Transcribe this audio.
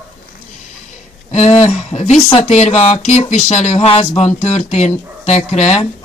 Visszatérve a képviselőházban történtekre,